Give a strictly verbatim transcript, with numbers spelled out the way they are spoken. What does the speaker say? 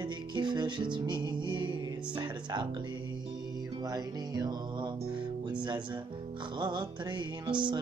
كيفاش تميل، سحرت عقلي وعينيا وتزعزع خاطري نص.